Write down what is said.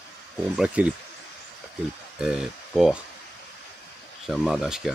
Compra aquele pó chamado, acho que é.